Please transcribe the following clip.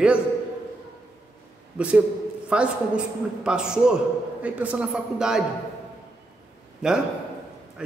Beleza? Você faz o concurso público, passou, aí pensa na faculdade, né?